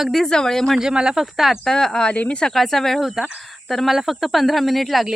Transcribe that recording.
अगदीच जवळ आहे, म्हणजे मला फक्त आता आले मी, सकाळचा वेळ होता तर मला फक्त 15 मिनिट लागले.